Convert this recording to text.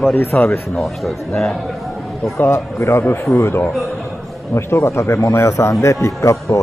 バリーサービスの人ですね。とか、グラブフードの人が食べ物屋さんでピックアップを。